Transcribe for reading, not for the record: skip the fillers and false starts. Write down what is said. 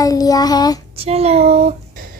लिया है। चलो।